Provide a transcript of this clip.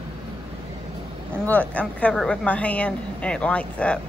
And look, I'm covered with my hand and it lights up.